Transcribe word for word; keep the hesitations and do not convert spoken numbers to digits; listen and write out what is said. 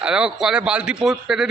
আর দেখো কলে বালতি পেতে।